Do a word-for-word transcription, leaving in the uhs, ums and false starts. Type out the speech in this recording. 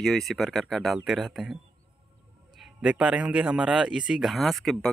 Video इसी प्रकार का डालते रहते हैं। देख पा रहे होंगे हमारा इसी घास के बगल।